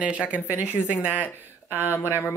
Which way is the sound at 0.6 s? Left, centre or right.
Left.